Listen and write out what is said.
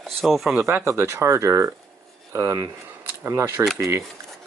So from the back of the charger, I'm not sure if you